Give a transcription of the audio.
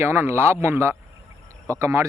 ఏమైనా లాభం ఉందా? ఒక్క మాట.